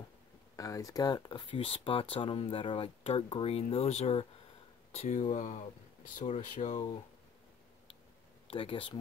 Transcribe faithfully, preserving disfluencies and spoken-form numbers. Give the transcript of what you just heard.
Uh, he's got a few spots on him that are like dark green. Those are to uh, sort of show, I guess,